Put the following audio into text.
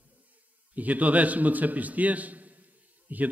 Είχε το δέσιμο της απιστίας, είχε